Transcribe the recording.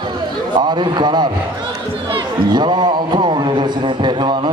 Arif Kanar, Yalova Altınova Belediyesi'nin pehlivanı.